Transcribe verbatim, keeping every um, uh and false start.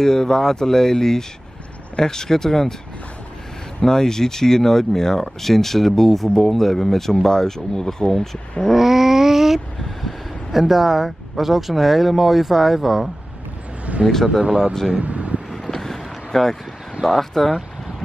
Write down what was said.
Waterlelies. Echt schitterend. Nou, je ziet ze hier nooit meer sinds ze de boel verbonden hebben met zo'n buis onder de grond. En daar was ook zo'n hele mooie vijver. Ik zal het even laten zien. Kijk, daarachter.